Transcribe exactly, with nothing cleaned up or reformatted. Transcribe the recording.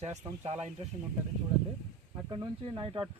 చేస్తాం. చాలా ఇంట్రెస్టింగ్ ఉంటుంది, చూడండి. అక్కడ నుంచి నైట్.